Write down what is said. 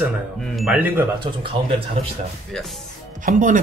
잖아요. 말린 거에 맞춰 좀 가운데를 자릅시다. Yes. 한 번에.